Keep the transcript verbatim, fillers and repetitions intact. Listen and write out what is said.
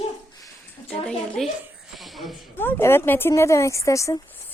Dede geldi. Evet Metin, ne demek istersin?